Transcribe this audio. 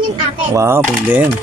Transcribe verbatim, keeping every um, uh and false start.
Yung akin. Wow, pink din.